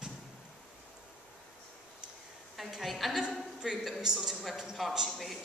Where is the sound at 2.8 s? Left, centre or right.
Centre.